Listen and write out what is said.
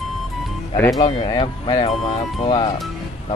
กำลังล่องอยู่ไหนครับไม่ได้เอามาครับเพราะว่า